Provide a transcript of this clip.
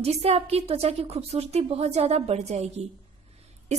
जिससे आपकी त्वचा की खूबसूरती बहुत ज्यादा बढ़ जाएगी।